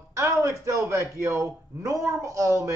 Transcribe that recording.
Alex Delvecchio, Norm Ullman.